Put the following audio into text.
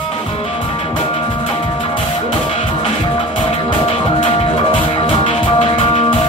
(no speech)